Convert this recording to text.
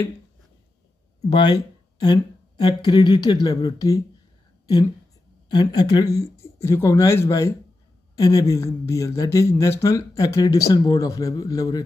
By an accredited laboratory and recognized by NABL, that is National Accreditation Board of Laboratory.